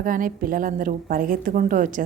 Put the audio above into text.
కానీ పిల్లలందరూ పరిగెత్తుకుంటూ వచ్చేస్తారు.